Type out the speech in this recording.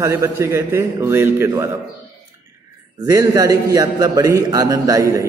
सारे बच्चे गए थे? रेल के द्वारा। रेलगाड़ी की यात्रा बड़ी ही आनंददायी रही।